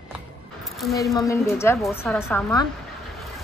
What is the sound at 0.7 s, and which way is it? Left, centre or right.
Speech, centre.